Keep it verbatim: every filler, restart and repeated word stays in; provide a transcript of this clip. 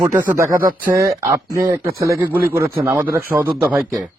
ফুটেজে দেখা যাচ্ছে আপনি একটা ছেলেকে গুলি করেছেন, আমাদের এক সহযোদ্ধা ভাইকে।